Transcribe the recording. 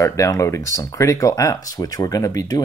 Start downloading some critical apps, which we're going to be doing.